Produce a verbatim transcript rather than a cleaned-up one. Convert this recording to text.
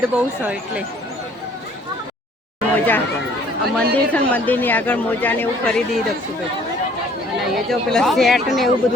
બહુ છે એટલે મોજા. આ મંદિર છે ને, મંદિરની આગળ મોજા ને એવું ખરીદી દક્ષુભાઈ. અને એ જો પેલા સેટ ને એવું બધું.